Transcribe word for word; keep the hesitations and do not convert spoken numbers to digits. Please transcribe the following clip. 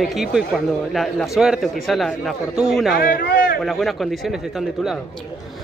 Equipo y cuando la, la suerte o quizás la, la fortuna o, o las buenas condiciones están de tu lado.